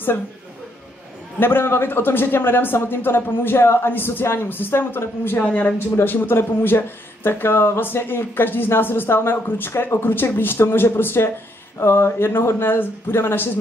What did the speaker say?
Se nebudeme bavit o tom, že těm lidem samotným to nepomůže, ani sociálnímu systému to nepomůže, ani já nevím čemu dalšímu to nepomůže, tak vlastně i každý z nás se dostáváme o kruček blíž tomu, že prostě jednoho dne půjdeme naše.